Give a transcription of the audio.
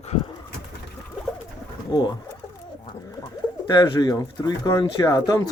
O, te żyją w trójkącie, a tą,